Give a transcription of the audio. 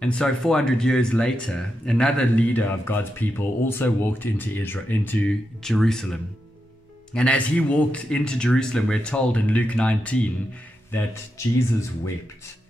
And so 400 years later, another leader of God's people also walked into Israel, into Jerusalem. And as he walked into Jerusalem, we're told in Luke 19 that Jesus wept.